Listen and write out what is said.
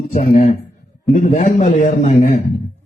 குதிச்சாங்க, இங்கிருந்து வேன் மேல ஏறினாங்க.